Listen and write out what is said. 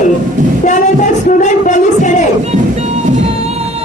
त्यानंतर student police cadet.